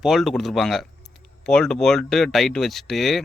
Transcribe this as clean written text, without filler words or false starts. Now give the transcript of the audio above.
Bolt கொடுத்துருப்பாங்க. Bolt tight வச்சுட்டு.